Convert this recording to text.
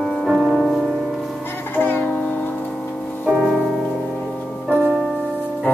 (no speech)